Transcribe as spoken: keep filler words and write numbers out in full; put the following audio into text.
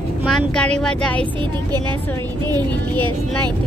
Man gari wa jai ase etu kena sorry de hili ase na etu.